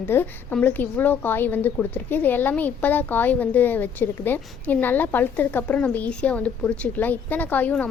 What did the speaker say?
நம்மளுக்கு இவ்வளோ காய் வந்து கொடுத்துருக்கு. இது எல்லாமே இப்போ தான் காய் வந்து வச்சுருக்குது. இது நல்லா பழுத்ததுக்கப்புறம் நம்ம ஈஸியாக வந்து பொரிச்சிக்கலாம். இத்தனை காயும்.